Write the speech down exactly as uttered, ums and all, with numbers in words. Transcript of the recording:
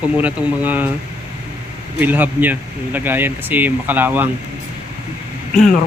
Ko muna tong mga wheel hub niya, yung lagayan kasi makalawang.